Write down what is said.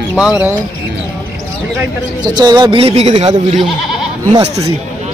मांग रहे हैं। चचा एक बार बीड़ी पी के दिखा दो वीडियो में, मस्त सी।